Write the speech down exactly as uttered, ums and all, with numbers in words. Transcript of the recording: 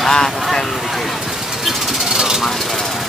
Nah, selesai dulu dikit. Oh, mantap.